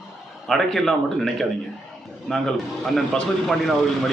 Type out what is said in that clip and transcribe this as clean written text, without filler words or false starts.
அடக்கிடலாம் மட்டும் நினைக்காதீங்க. நாங்கள் அண்ணன் பசுபதி பாண்டியன் அவர்களின் வழி.